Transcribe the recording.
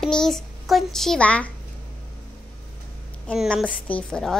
Japanese konnichiwa and namaste for all.